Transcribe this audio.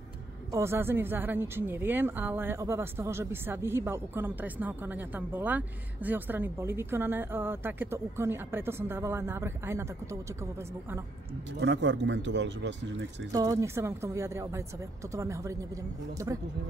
O zázemí v zahraničí neviem, ale obava z toho, že by sa vyhýbal úkonom trestného konania, tam bola. Z jeho strany boli vykonané takéto úkony a preto som dávala návrh aj na takúto útekovú väzbu, áno. On ako argumentoval, že vlastne, že nechce ísť? To nech sa vám k tomu vyjadria obhajcovia. Toto vám ja hovoriť nebudem. Dobre?